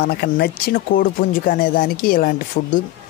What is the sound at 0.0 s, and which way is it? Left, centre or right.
Speech, left.